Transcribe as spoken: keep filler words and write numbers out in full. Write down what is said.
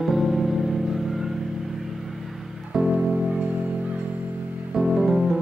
(no speech)